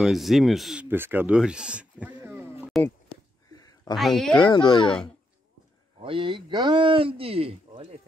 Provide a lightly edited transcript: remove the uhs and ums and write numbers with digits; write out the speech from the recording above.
Exímios pescadores. Arrancando aí, ó. Olha aí, grande!